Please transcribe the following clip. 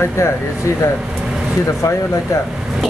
Like that, you see the fire like that.